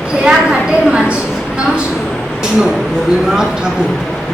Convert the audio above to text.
খেয়া ঘাটের মাঝি। নমস্কার। রবীন্দ্রনাথ ঠাকুর।